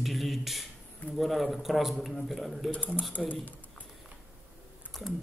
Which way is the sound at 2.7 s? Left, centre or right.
Left.